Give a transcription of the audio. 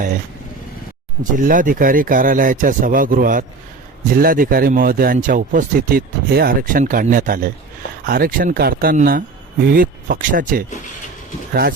आहे. जिल्हाधिकारी कार्यालयाच्या सभागृहात जिल्हाधिकारी महोदयांच्या उपस्थितीत हे आरक्षण काढण्यात आले. आरक्षण काढताना विविध पक्षाचे.